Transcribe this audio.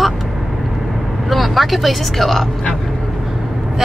The marketplace is co-op. Okay.